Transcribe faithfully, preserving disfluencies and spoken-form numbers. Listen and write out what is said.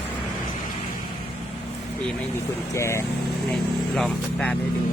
ที่ไม่มีกุญแจในลองสตาร์ทให้ดู